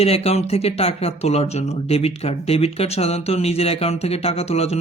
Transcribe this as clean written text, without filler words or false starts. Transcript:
Account থেকে টাকা তোলার জন্য debit card. Debit card সাধারণত নিজের অ্যাকাউন্ট থেকে টাকা তোলার জন্য।